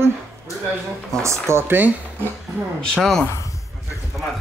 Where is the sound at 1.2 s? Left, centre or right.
Right.